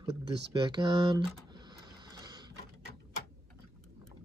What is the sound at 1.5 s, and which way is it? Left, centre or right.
Printer, centre.